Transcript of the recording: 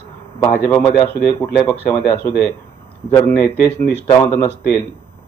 भाजपामध्ये असू दे, कुठल्याही पक्षामध्ये असू दे, जर नेतेच निष्ठावंत नसतील.